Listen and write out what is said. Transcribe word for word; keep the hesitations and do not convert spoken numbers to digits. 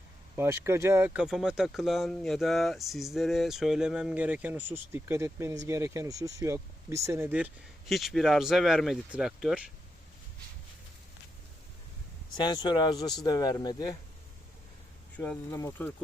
Başkaca kafama takılan ya da sizlere söylemem gereken husus, dikkat etmeniz gereken husus yok. Bir senedir hiçbir arıza vermedi traktör. Sensör arızası da vermedi. Şu anda da motor.